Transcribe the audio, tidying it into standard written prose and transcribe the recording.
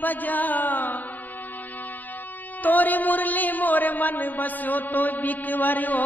बजा। तोरी मुरली मोर मन बस्यो तो बिकवर।